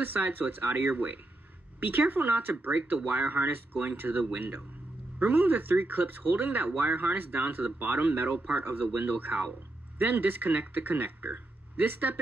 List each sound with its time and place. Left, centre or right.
0.0 s speech: right